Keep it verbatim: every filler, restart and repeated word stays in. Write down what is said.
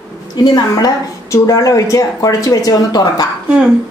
ഇനി നമ്മൾ ചൂടുവെള്ളം ഒഴിച്ച് കുഴച്ച് വെച്ച് ഒന്ന് തുറക്കാം.